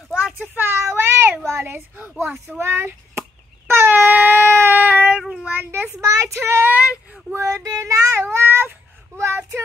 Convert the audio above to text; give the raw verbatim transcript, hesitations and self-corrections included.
What's a far away? What is, what's the word? Bird. When it's my turn, wouldn't I love, love to